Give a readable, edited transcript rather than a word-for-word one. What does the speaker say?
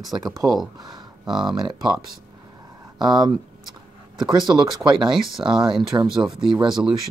It's like a pull, and it pops. The crystal looks quite nice in terms of the resolution.